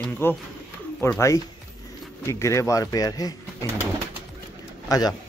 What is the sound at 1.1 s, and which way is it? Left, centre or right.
Speech, left.